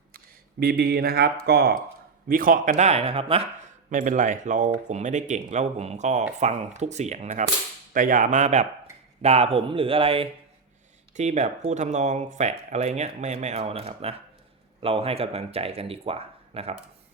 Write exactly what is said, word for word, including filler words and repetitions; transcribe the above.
บี บี นะครับก็วิเคราะห์กันได้นะครับนะไม่เป็นไรเราผมไม่ได้เก่งแล้วผมก็ฟังทุกเสียงนะครับ แต่อย่ามาแบบด่าผมหรืออะไร ที่แบบพูดทำนองแฝะอะไรเงี้ยไม่ไม่เอานะครับนะ เราให้กำลังใจกันดีกว่านะครับ